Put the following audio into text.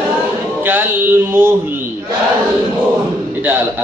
Kalmuhl. Tidak.